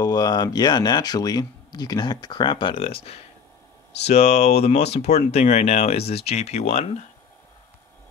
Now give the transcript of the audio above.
Yeah, naturally, you can hack the crap out of this. So the most important thing right now is this JP1.